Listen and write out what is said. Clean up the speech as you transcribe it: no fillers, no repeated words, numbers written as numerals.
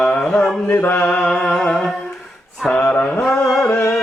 축하합니다. 사랑하는.